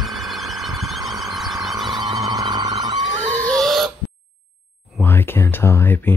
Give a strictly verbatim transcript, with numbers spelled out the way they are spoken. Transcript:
Why can't I be?